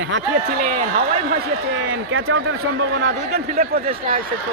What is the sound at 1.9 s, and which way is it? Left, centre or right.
A man's voice, right.